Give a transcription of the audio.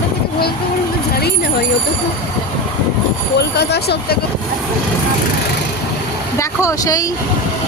ভয়ঙ্কর জানিই না হয় ওটা তো কলকাতার সব থেকে। দেখো সেই।